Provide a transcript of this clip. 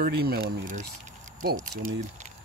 30 millimeters bolts. You'll need